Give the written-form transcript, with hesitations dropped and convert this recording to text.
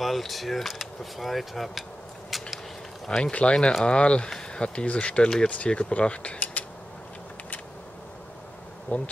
Wald hier befreit habe. Ein kleiner Aal hat diese Stelle jetzt hier gebracht. Und